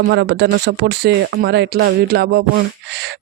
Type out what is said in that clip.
તમારા બધાનો સપોર્ટ છે અમારા એટલા વ્યૂ લાવવા પણ.